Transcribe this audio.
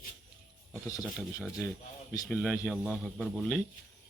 অথচ একটা বিষয় যে বিসমিল্লাহি আল্লাহু আকবার বললেই।